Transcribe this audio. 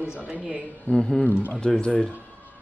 On, don't you? Mm-hmm, I do indeed.